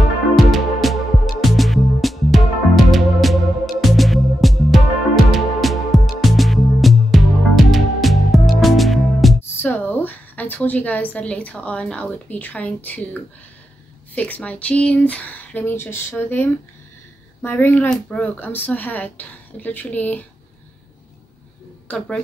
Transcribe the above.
So I told you guys that later on I would be trying to fix my jeans. Let me just show them. My ring light broke. I'm so hacked. It literally got broken.